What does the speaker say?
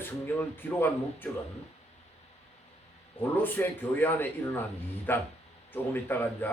성경을 기록한 목적은 골로새 교회 안에 일어난 이단, 조금 있다가 이제